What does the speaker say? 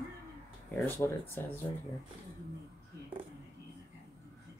Here's what it says right here.